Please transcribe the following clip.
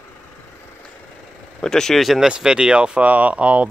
We're just using this video for all